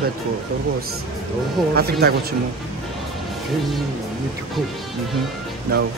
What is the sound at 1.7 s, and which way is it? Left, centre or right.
Speech, right.